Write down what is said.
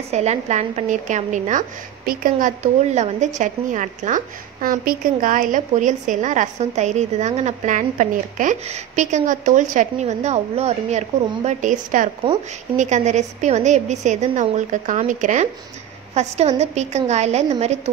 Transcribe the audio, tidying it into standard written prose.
செய்யலான்னு பிளான் பண்ணியிருக்கேன் அப்படின்னா, பீக்கங்காய் தோலில் வந்து சட்னி ஆட்டலாம், பீக்கங்காயில் பொரியல் செய்யலாம், ரசம், தயிர், இதுதாங்க நான் பிளான் பண்ணியிருக்கேன். பீக்கங்காய் தோல் சட்னி வந்து அவ்வளோ அருமையாக இருக்கும், ரொம்ப டேஸ்ட்டாக இருக்கும். இன்றைக்கி அந்த ரெசிபி வந்து எப்படி செய்யுதுன்னு நான் உங்களுக்கு காமிக்கிறேன். ஃபஸ்ட்டு வந்து பீக்கங்காயில் இந்த மாதிரி